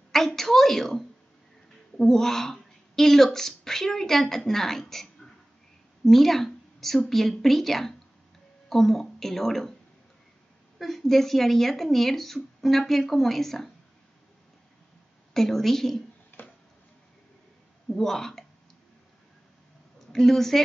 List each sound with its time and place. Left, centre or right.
0.1 s a woman's voice: centre
10.8 s a woman's voice: centre
15.3 s a woman's voice: centre
16.3 s music: left
17.8 s a woman's voice: centre
20.1 s a woman's voice: centre